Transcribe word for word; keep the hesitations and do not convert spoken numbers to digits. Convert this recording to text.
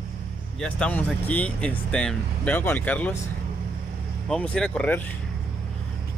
Ya estamos aquí, este, vengo con el Carlos. Vamos a ir a correr.